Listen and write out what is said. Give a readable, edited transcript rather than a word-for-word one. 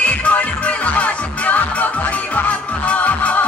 Полюбила чорнявого Іванка.